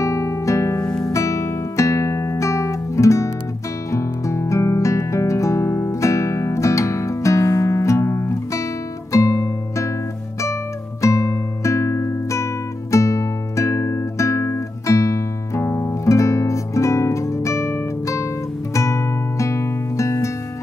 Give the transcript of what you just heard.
(no speech)